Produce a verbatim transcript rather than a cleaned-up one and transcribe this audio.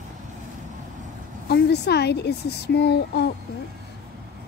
On the side is a small artwork.